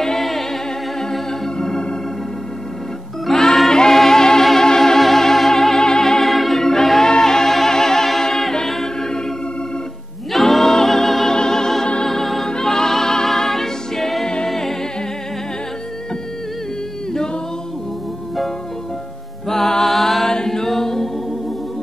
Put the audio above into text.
My heavy burden, nobody shares, nobody knows.